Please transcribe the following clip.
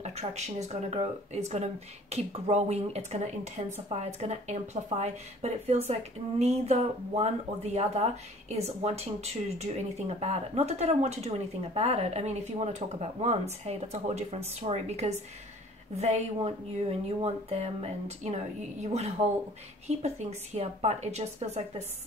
Attraction is going to grow, is going to keep growing, it's going to intensify, it's going to amplify, but it feels like neither one or the other is wanting to do anything about it. Not that they don't want to do anything about it. I mean, if you want to talk about wands, hey, that's a whole different story, because they want you and you want them, and you know, you want a whole heap of things here, but it just feels like this.